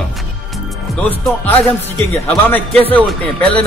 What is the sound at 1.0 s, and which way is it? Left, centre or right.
Speech, centre.